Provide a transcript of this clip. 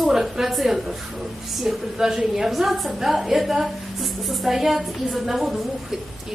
40% всех предложений абзацев, да, это состоят из одного, двух и